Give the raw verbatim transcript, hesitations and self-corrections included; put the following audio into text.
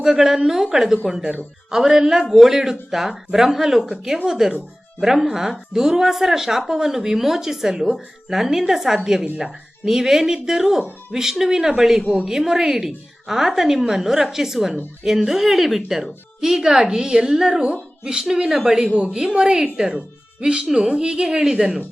ಭೋಗಗಳನ್ನೂ ಕಳೆದುಕೊಂಡರು. ಅವರೆಲ್ಲ ಗೋಳಿಡುತ್ತಾ ಬ್ರಹ್ಮಲೋಕಕ್ಕೆ ಹೋದರು. ಬ್ರಹ್ಮ, ದೂರ್ವಾಸರ ಶಾಪವನ್ನು ವಿಮೋಚಿಸಲು ನನ್ನಿಂದ ಸಾಧ್ಯವಿಲ್ಲ. ನೀವೇನಿದ್ದರೂ ವಿಷ್ಣುವಿನ ಬಳಿ ಹೋಗಿ ಮೊರೆಯಿಡಿ, ಆತ ನಿಮ್ಮನ್ನು ರಕ್ಷಿಸುವನು ಎಂದು ಹೇಳಿಬಿಟ್ಟರು. ಹೀಗಾಗಿ ಎಲ್ಲರೂ ವಿಷ್ಣುವಿನ ಬಳಿ ಹೋಗಿ ಮೊರೆಯಿಟ್ಟರು. ವಿಷ್ಣು ಹೀಗೆ ಹೇಳಿದನು.